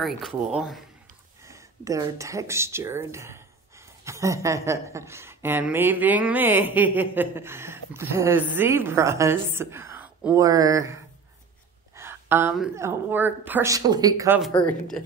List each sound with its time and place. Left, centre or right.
0.5 s a woman's voice: centre
14.7 s a woman's voice: centre